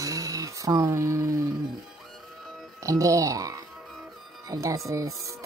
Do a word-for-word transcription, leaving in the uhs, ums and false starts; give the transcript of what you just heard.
Vom N D R. Das ist